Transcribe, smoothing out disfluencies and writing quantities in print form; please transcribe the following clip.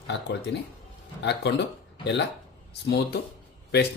ಹಾಕ್ಕೊಳ್ತೀನಿ. ಹಾಕ್ಕೊಂಡು ಎಲ್ಲ ಸ್ಮೂತು ಪೇಸ್ಟ್.